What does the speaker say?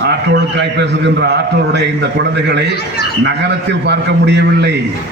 ஆற்றோழுக்காய் பேசுகின்ற ஆற்றலுடைய இந்த குழந்தைகளை நகரத்தில் பார்க்க முடியவில்லை.